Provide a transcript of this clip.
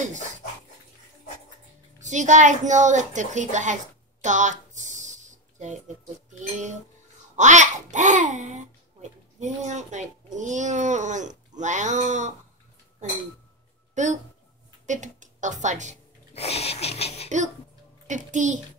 So you guys know that the creeper has dots, like with you, like that, like that, like you, like that, and boop, boop, oh fudge, boop, boop,